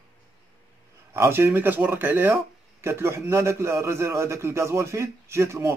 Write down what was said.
عاوتاني ملي كتورك عليها كتلوح لنا داك ال réserve، داك الغازوال فين؟ جهة الموتور.